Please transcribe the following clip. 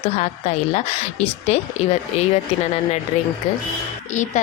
ಹಾಕ್ತಾ ಇಲ್ಲ. ಇಷ್ಟೇ ಇವತ್ತಿನ ನನ್ನ ಡ್ರಿಂಕ್. ಈ ಥರ.